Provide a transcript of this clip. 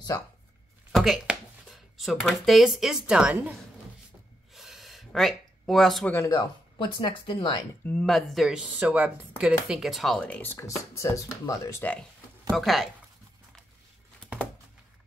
So, okay. So birthdays is done. All right, where else we're going to go? What's next in line? Mother's. So I'm going to think it's holidays because it says Mother's Day. Okay.